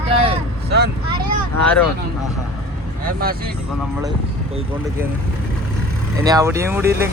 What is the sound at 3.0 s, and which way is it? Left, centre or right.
Speech, right.